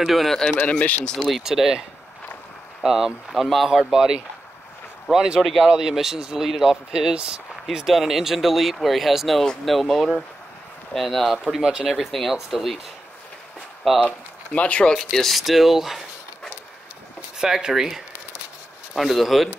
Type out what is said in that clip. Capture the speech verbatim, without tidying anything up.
I'm doing an, an emissions delete today um, on my Hardbody. Ronnie's already got all the emissions deleted off of his. He's done an engine delete where he has no, no motor, and uh, pretty much an everything else delete. Uh, my truck is still factory under the hood.